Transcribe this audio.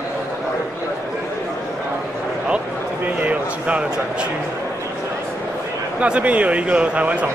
好，这边也有其他的展区。那这边也有一个台湾厂。